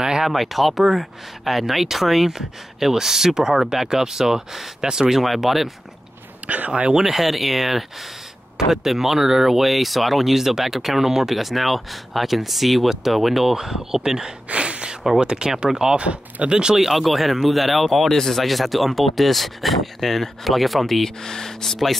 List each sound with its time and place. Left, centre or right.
0.0 s a sound: centre
0.3 s speech: centre
5.4 s speech: centre
6.4 s speech: right
7.1 s speech: centre
14.5 s gasp: right
15.1 s speech: centre
16.0 s speech: right
16.8 s speech: centre